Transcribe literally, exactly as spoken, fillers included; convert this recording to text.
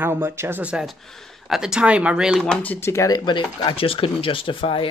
How much, as I said, at the time I really wanted to get it, but it, I just couldn't justify it.